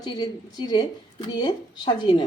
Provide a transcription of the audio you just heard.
চিড়ে চিড়ে দিয়ে সাজিয়ে নেব।